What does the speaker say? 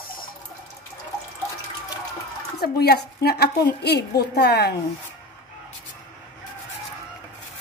Sa buyas nga akong ibutang.